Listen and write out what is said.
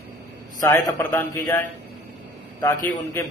सहायता प्रदान की जाए ताकि उनके।